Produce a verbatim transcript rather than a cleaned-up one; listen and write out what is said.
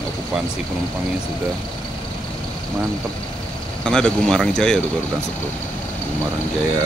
Okupansi penumpangnya sudah mantep. Karena ada Gumarang Jaya tuh baru masuk tuh. Gumarang Jaya.